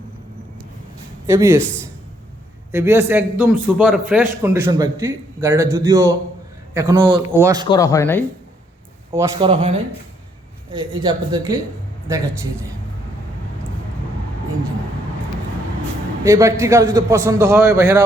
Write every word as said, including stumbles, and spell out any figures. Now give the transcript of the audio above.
ABS, ABS একদম super fresh condition বাইকটি। গাড়িটা যদিও এখনও ওয়াশ করা হয় নাই, ওয়াশ করা হয় নাই। এই যে আপনাদেরকে দেখাচ্ছি, এই যে ইঞ্জিন। এই বাইকটি কারো যদি পছন্দ হয় ভাইয়েরা।